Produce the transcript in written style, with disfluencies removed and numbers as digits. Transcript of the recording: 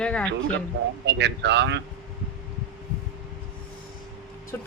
ด้วยค่ะ 0 กับ 2 ไปเด่น 2 ชุด